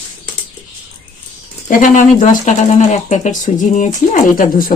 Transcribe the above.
এখানে আমি 10 টাকা দামের এক প্যাকেট সুজি নিয়েছি, আর এটা 200।